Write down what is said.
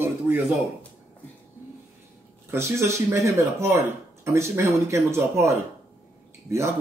Only 3 years older. Because she said she met him at a party. I mean, she met him when he came into a party. Bianca.